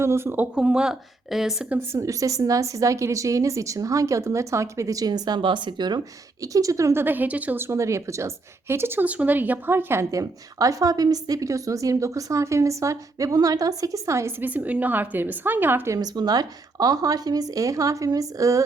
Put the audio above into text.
Çocuğunuzun okunma sıkıntısının üstesinden sizler geleceğiniz için hangi adımları takip edeceğinizden bahsediyorum. İkinci durumda da hece çalışmaları yapacağız. Hece çalışmaları yaparken de alfabemizde biliyorsunuz 29 harfimiz var ve bunlardan 8 tanesi bizim ünlü harflerimiz. Hangi harflerimiz bunlar? A harfimiz, E harfimiz, I,